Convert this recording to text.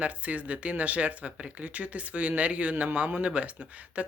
Нарцис, дитина, жертва, переключити свою енергію на маму небесну та.